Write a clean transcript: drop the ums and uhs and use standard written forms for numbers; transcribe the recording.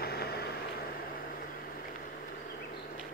(no speech)